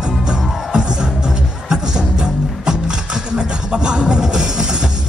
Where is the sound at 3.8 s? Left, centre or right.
Right.